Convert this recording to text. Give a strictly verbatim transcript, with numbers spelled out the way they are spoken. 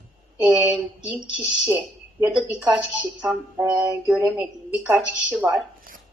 E, bir kişi ya da birkaç kişi, tam e, göremediğim birkaç kişi var.